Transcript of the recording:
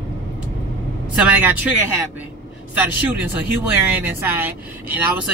Somebody got trigger happy, started shooting, so he went inside, and all of a sudden.